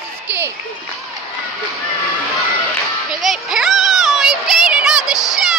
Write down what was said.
Skate. Oh, he made it on the shot!